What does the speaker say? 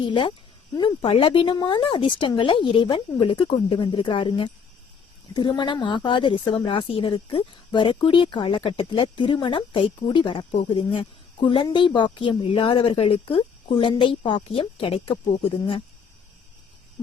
இன்னும் பலவிதமான அதிர்ஷ்டங்களை இறைவன் உங்களுக்கு கொண்டு வந்திருக்கிறாருங்க. திருமணம் ஆகாத ரிஷபம் ராசியினருக்கு வரக்கூடிய காலகட்டத்துல திருமணம் கைகூடி வரப்போகுதுங்க. குழந்தை பாக்கியம் இல்லாதவர்களுக்கு குழந்தை பாக்கியம் கிடைக்க போகுதுங்க.